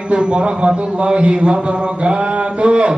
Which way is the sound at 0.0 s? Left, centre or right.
Right.